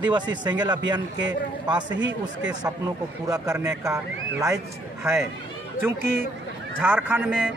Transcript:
आदिवासी सेंगेल अभियान के पास ही उसके सपनों को पूरा करने का लायक है, क्योंकि झारखंड में।